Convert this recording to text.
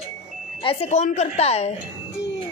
ऐसे कौन करता है?